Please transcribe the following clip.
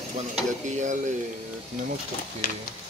Bueno, y aquí ya le detenemos porque